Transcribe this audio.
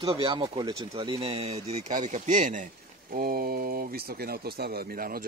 Troviamo con le centraline di ricarica piene, o visto che in autostrada da Milano a